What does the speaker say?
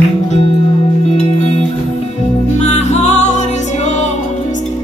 My heart is yours.